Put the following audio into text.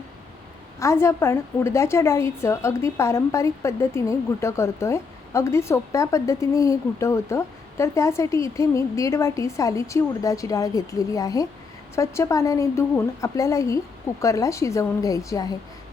आज आपण उडदाच्या डाळीचं अगदी पारंपरिक पद्धतीने घुटं करतोय. अगदी सोप्या पद्धतीने हे घुटं होतं. तर त्यासाठी इथे मी 1.5 वाटी सालीची उडदाची डाळ घेतलेली आहे. स्वच्छ पाण्याने धुवून आपल्याला ही कुकरला शिजवून घ्यायची आहे.